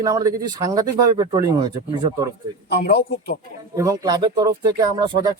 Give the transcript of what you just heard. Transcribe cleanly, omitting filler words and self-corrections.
আমরা দেখেছি সাংঘাতিকভাবে পেট্রোলিং হয়েছে পুলিশের তরফ থেকে, আমরাও খুব তৎপর। এবং ক্লাবের তরফ থেকে আমরা সজাগ।